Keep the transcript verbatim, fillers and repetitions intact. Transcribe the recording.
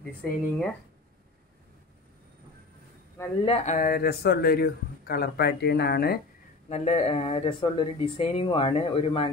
Designing നല്ല രസമുള്ളൊരു colour pattern ആണ്. നല്ല രസമുള്ളൊരു ഡിസൈനിങ്ങുമാണ്. ഒരു.